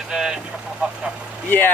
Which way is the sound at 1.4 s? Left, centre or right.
Left.